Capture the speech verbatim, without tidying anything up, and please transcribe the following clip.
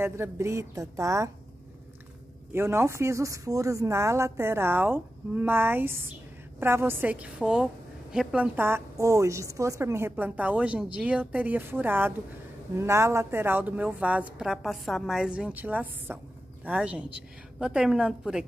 Pedra brita, tá? Eu não fiz os furos na lateral, mas pra você que for replantar hoje, se fosse pra me replantar hoje em dia, eu teria furado na lateral do meu vaso pra passar mais ventilação, tá, gente? Vou terminando por aqui.